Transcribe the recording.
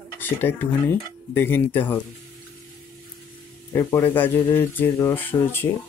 সেটা একটুখানি দেখে নিতে হবে। এরপরে গাজরের যে রস রয়েছে।